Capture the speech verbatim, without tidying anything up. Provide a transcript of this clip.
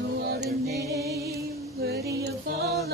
No other name worthy of all.